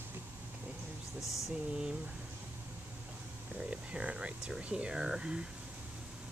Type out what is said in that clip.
Okay, here's the seam. Very apparent right through here.